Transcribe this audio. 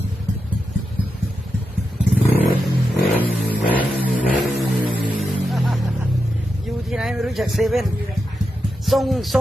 อยู่ที่ไหนไม่รู้จักเซเว่น ส่ง